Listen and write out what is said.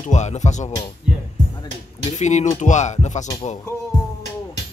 Twa nan fason pa w. Yeah, m tande. Defini nou twa nan fason pa w. Oh!